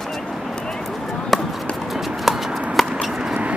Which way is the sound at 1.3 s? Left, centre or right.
Centre.